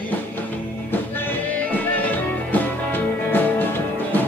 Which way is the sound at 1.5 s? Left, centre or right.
Left.